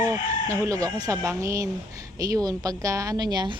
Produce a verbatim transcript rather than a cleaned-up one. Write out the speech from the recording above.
Nahulog ako sa bangin. Ayun, pagka ano niya,